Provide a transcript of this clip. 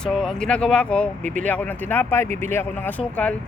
So ang ginagawa ko, bibili ako ng tinapay, bibili ako ng asukal.